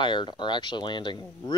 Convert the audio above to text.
Are actually landing